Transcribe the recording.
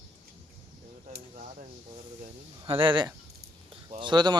రావడానికి కుదరదు కానీ. అదే అదే చూద్దాం.